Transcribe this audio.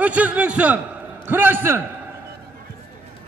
300 ming so'm. Kurashsin.